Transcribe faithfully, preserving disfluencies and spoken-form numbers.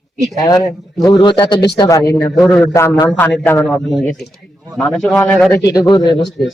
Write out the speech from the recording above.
এখন গরু তো এত বেচতে পারি না, গরুর দাম এখন পানির দাম এখন অনেক গেছে। মানুষ মনে করে কি গরু বেচতেছে।